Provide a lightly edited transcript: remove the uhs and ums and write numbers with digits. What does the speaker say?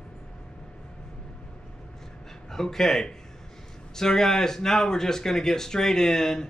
Okay, so guys, now we're just going to get straight in.